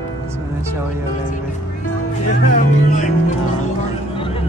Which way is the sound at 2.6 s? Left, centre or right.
Left.